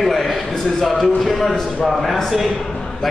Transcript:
Anyway, this is Doom Dreamer. This is Rob Massey. Like